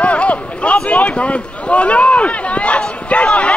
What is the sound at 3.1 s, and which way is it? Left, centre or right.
Chatter, left.